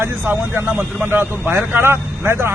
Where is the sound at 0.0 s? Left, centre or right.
Right.